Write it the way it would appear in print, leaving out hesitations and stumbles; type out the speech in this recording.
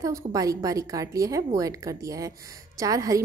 था उसको बारीक बारीक काट लिया है, वो ऐड कर दिया है। 4 हरी